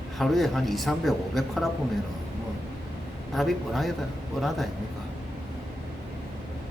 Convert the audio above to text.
하루에 한 2, 300, 500 팔아보면은 뭐 답이 뻔하다 아닙니까?